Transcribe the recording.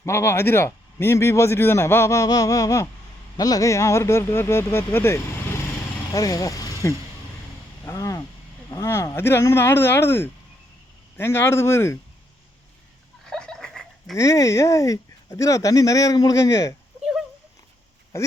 வா வா அதிரா, நீயும் பி பாசிட்டிவ் தானே? வா வா வா வா வா. நல்லா கை. ஆ, வரட்டு வரட்டு வரட்டு வரட்டு வரட்டு வரட்டு. பாருங்க, வா. ஆ ஆ, அதிரா அங்கே ஆடுது ஆடுது, எங்க ஆடுது பாரு. ஏய் ஏய் அதிரா, தண்ணி நிறையா இருக்கு முழுக்கங்க.